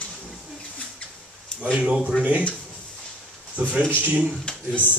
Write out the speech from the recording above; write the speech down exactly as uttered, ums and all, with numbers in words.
Marie-Laure Brunet. The French team is.